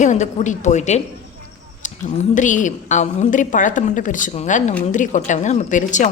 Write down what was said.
வந்து கூட்டிகிட்டு போயிட்டு முந்திரி பழத்தை மட்டும் பிரிச்சுக்கோங்க. அந்த முந்திரி கொட்டை வந்து நம்ம பிரித்து.